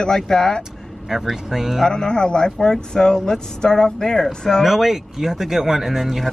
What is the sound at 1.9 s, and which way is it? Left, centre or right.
Speech, left.